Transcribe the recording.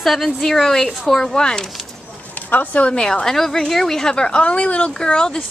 70841, also a male. And over here we have our only little girl. This